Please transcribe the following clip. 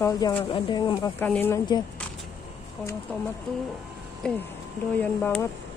Kalau jangan ada yang makanin aja. Kalau tomat tuh doyan banget.